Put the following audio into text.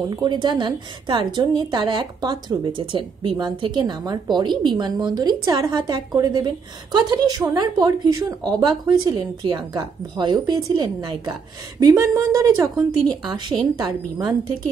Phone করে জানান তার জন্য তারা এক পাত্র বেচেছেন। বিমান থেকে নামার পরই বিমানবন্দরেই চার হাত এক করে দেবেন। কথাটি শোনার পর ভীষণ অবাক হয়েছিলেন প্রিয়াঙ্কা, ভয়ও পেয়েছিলেন নায়িকা। বিমানবন্দরে যখন তিনি আসেন, তার বিমান থেকে